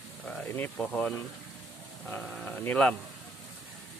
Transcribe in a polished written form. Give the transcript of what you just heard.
Ini pohon nilam.